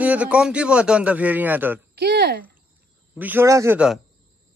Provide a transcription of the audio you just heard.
यो त कम्ती भयो त अन्त फेरि यहाँ त। के? 20वटा थियो त।